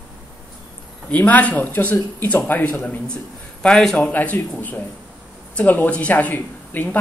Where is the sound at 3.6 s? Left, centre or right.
Centre.